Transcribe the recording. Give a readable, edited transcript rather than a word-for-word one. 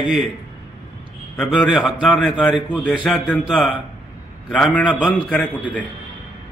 February 16ನೇ ತಾರೀಕು ದೇಶಾದ್ಯಂತ ಗ್ರಾಮೀಣ ಬಂದ್ ಕರೆ ಕೊಟ್ಟಿದೆ.